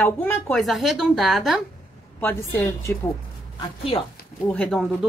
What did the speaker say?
Alguma coisa arredondada, pode ser tipo aqui, ó, o redondo do